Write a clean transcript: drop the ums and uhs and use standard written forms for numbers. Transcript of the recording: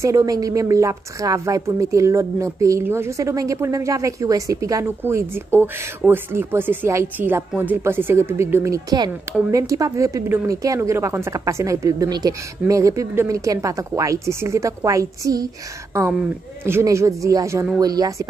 Sendomeng li menm l ap travay pou l mete lòd nan peyi l. Yon jou Sendomeng gen pou l menm jan avèk USA. Piga nou kouri di oh, oh, li panse se Ayiti l ap kondi, li panse se Repiblik Dominikèn. Ou menm ki pa viv Repiblik Dominikèn, ou gen dwa pa konn sa k ap pase nan Repiblik Dominikèn. Men Repiblik Dominikèn pa tankou Ayiti. Si l te tankou Ayiti, jounen jodi a, jan nou wè l ya, se.